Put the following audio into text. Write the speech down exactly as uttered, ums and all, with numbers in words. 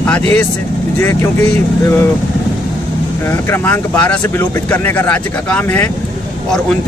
आदेश जो क्योंकि क्रमांक बारह से विलोपित करने का राज्य का काम है और उन।